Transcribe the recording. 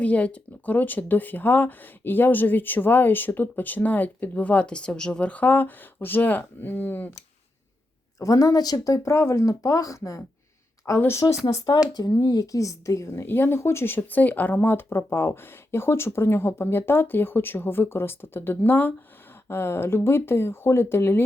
Коротше, дофіга. І я вже відчуваю, що тут починають підбиватися вже верха, вже вона начебто й правильно пахне, але щось на старті в ній якесь дивне. І я не хочу, щоб цей аромат пропав. Я хочу про нього пам'ятати, я хочу його використати до дна, любити, холити, леліяти.